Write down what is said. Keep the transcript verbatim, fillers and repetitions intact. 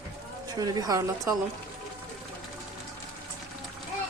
Şöyle bir harlatalım.